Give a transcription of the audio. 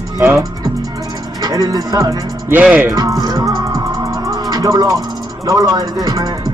Huh? That is little talk, nigga. Yeah. Double R. Double R is that, man.